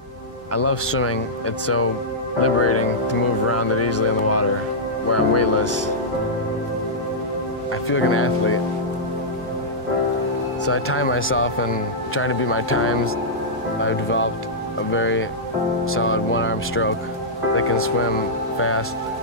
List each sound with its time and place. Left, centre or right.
0.5 s speech: left
2.4 s speech: left
7.9 s speech: left
10.6 s speech: left